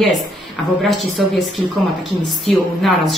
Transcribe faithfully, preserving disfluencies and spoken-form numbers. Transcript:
Jest. A wyobraźcie sobie z kilkoma takimi stew naraz.